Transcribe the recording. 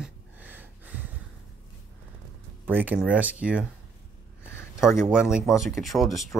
Break and rescue. Target one link monster you control, destroy.